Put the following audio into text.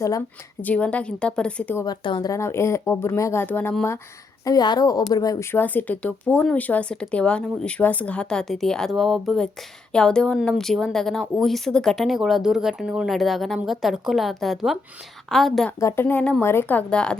ಸಲ ಜೀವನ್ದಾಗ ಇಂಥ ಪರಿಸ್ಥಿತಿಗಳು ಬರ್ತಾವಂದ್ರೆ ನಾವು ಒಬ್ರ ಮ್ಯಾಗ ಅಥವಾ ನಾವು ಯಾರೋ ಒಬ್ರ ಮ್ಯಾಗ ವಿಶ್ವಾಸ ಇಟ್ಟಿರ್ತೀವಿ, ಪೂರ್ಣ ವಿಶ್ವಾಸ ಇಟ್ಟಿರ್ತೀವಿ, ನಮ್ಗೆ ವಿಶ್ವಾಸಘಾತ ಆಗ್ತೈತಿ. ಅಥವಾ ಒಬ್ಬ ಯಾವುದೇ ಒಂದು ನಮ್ಮ ಜೀವನದಾಗ ನಾವು ಊಹಿಸದ ಘಟನೆಗಳು, ದುರ್ಘಟನೆಗಳು ನಡೆದಾಗ ನಮ್ಗೆ ತಡ್ಕೊಲಾರ್ದ ಅಥವಾ ಆ ಘಟನೆಯನ್ನು ಮರೆಯೋಕ್ಕಾಗ್ದೆ.